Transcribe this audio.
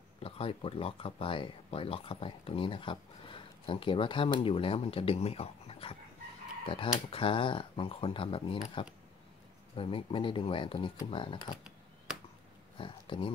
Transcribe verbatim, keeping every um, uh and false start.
แล้วค่อยปลดล็อกเข้าไป ปล่อยล็อกเข้าไปตรงนี้นะครับ สังเกตว่าถ้ามันอยู่แล้วมันจะดึงไม่ออกนะครับ แต่ถ้าลูกค้าบางคนทำแบบนี้นะครับ โดยไม่ไม่ได้ดึงแหวนตัวนี้ขึ้นมานะครับ อ่าตัวนี้